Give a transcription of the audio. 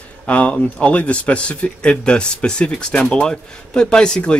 I'll leave the specifics down below, but basically